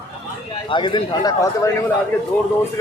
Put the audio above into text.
আগের দিন ঠান্ডা খাওয়াতে পারিনি বলে আজকে জোর জবরদস্তি।